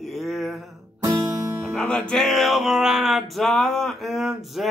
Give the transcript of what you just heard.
Yeah. Another day over and a dollar in debt.